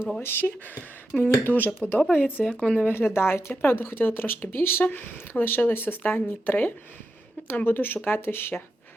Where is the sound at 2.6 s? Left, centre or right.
Left.